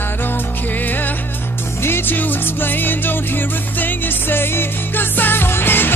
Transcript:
I don't care. Don't need to explain, don't hear a thing you say, 'cause I don't need.